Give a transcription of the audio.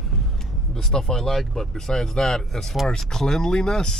The stuff I like, but besides that, as far as cleanliness,